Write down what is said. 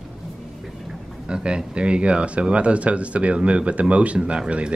Okay, there you go. So we want those toes to still be able to move, but the motion's not really